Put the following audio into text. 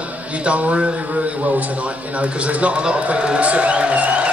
You've done really, really well tonight, you know, because there's not a lot of people that sit down.